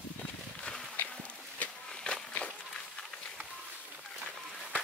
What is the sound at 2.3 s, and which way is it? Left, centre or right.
Run, centre.